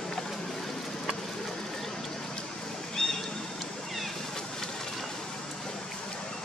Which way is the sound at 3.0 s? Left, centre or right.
Centre.